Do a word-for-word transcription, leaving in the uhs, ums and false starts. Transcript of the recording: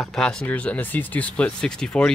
Passengers, and the seats do split sixty forty.